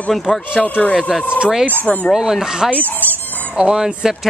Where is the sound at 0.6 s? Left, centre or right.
Left.